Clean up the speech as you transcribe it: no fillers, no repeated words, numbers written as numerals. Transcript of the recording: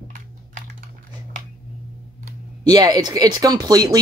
Yeah, it's completely